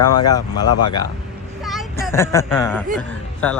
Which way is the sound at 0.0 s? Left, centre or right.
Left.